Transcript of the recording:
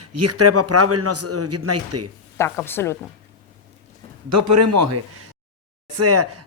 Їх треба правильно віднайти. Так, абсолютно. До перемоги. Це